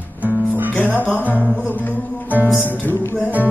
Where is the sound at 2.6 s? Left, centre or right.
Left.